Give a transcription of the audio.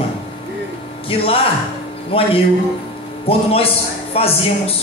Que lá no Anil, quando nós fazíamos